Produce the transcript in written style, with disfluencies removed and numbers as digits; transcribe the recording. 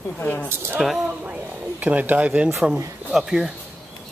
Can I dive in from up here?